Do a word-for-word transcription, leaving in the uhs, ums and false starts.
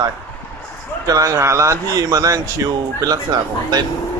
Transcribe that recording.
กำลังหาร้านที่มานั่งชิลเป็นลักษณะของเต็นท์